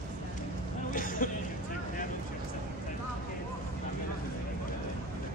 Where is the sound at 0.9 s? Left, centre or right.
Left.